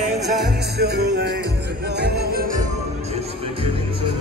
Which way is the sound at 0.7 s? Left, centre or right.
Right.